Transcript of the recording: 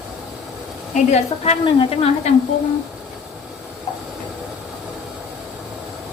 ให้เดือดสักพักหนึ่งแล้วจักหน่อยเฮาจั่งปรุง